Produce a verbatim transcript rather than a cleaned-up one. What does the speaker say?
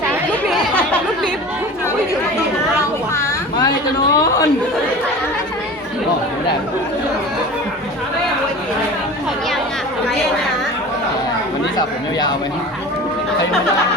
ลูกนี้ลูกนี้ลูกนี้อยู่ ไม่จะนอน อ๋อไม่ได้ ยังอ่ะ วันนี้สระผมยาวๆไหม ใครไม่ได้